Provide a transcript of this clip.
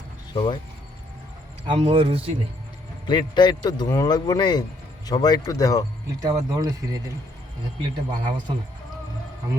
সবাই। আমার রুচি নেই। প্লেটটা একটু ধোয়া লাগবো না, সবাই একটু দেহ। প্লেটটা আবার ধরলে ফিরে দেন, প্লেটটা ভালো অবস্থা না।